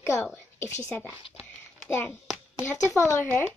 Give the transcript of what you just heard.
Go, if she said that. Then you have to follow her.